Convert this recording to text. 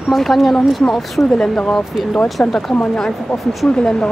Man kann ja noch nicht mal aufs Schulgelände rauf, wie in Deutschland, da kann man ja einfach auf dem Schulgelände.